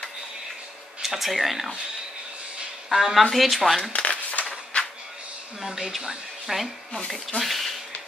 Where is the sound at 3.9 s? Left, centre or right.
Left.